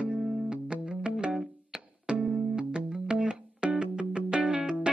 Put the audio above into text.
(no speech)